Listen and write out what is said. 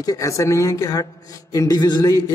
ठीक है, ऐसा नहीं है कि हर इंडिविजुअली।